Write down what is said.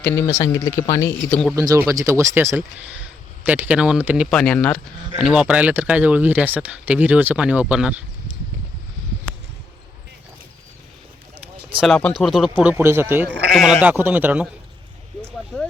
त्यांनी मग सांगितलं की पाणी इथून कुठून जवळपास जिथं वस्ती असेल त्या ठिकाणावरून त्यांनी पाणी आणणार आणि वापरायला तर काय जवळ विहिरी असतात, त्या विहिरीवरचं पाणी वापरणार. चला, आपण थोडं थोडं पुढं पुढे जातोय, तुम्हाला दाखवतो मित्रांनो.